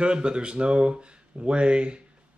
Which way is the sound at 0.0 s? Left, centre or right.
Right.